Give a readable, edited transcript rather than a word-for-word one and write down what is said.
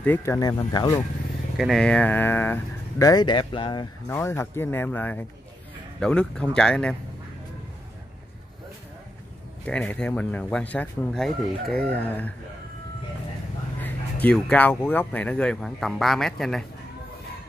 Tiết cho anh em tham khảo luôn. Cái này đế đẹp là nói thật với anh em là đổ nước không chạy anh em. Cái này theo mình quan sát thấy thì cái chiều cao của gốc này nó rơi khoảng tầm 3 mét nha anh em.